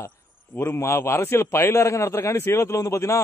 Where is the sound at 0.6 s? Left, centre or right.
Left.